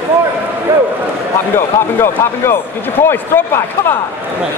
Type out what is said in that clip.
Pop and go, pop and go, pop and go. Get your points, throw it by, come on.